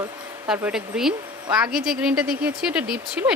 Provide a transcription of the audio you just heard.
তারপর এটা গ্রিন, আগে যে গ্রিনটা দেখিয়েছি এটা ডিপ ছিল।